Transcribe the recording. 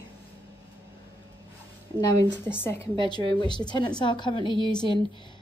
Now into the second bedroom, which the tenants are currently using.